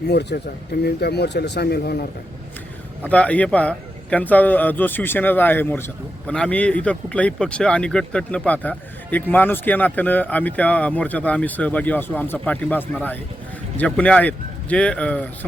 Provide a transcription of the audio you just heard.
मोर्चाचा, तुम्ही त्या मोर्चाला सामील होणार का? आता हे पहा, त्यांचा जो शिवसेनेचा आहे मोर्चा तो, पण आम्ही इथं कुठलाही पक्ष आणि गटतट न पाहता एक माणुसकी या नात्यानं आम्ही त्या मोर्चात आम्ही सहभागी असू, आमचा पाठिंबा असणार आहे. ज्या कुणी आहेत जे.